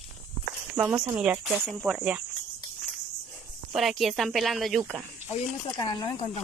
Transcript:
Vamos a mirar qué hacen por allá. Por aquí están pelando yuca. Hoy en nuestro canal nos encontramos.